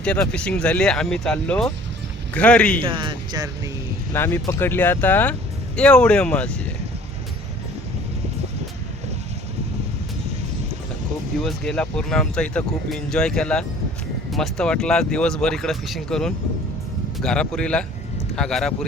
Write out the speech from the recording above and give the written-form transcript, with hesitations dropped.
आता फिशिंग झाली, आम्ही चाललो घरी. चरणी. आणि आम्ही पकडले आता एवढे मासे. आता खूप दिवस गेला पूर्ण आमचा इथं, खूप एन्जॉय केला, मस्त वाटला आज दिवसभर इकडं फिशिंग करून घारापुरीला. हा घारापुरी.